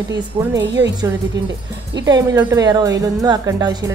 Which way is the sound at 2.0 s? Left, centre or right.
Centre.